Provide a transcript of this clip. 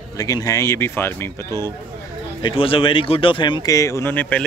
लेकिन हैं ये भी फार्मिंग पे। तो it was a very good of him कि उन्होंने पहले।